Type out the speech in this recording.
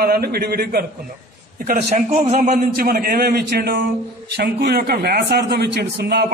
విడివిడిగా కనుక్కుందాం. ఇక్కడ శంకువుకు సంబంధించి మనకి ఏమేమి ఇచ్చిండు? శంకు యొక్క వ్యాసార్థం ఇచ్చిండు 0.